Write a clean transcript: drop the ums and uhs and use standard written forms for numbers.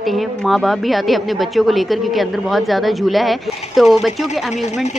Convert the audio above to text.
हैं, माँ बाप भी आते हैं अपने बच्चों को लेकर, क्योंकि अंदर बहुत ज़्यादा झूला है। तो बच्चों के अम्यूज़मेंट के।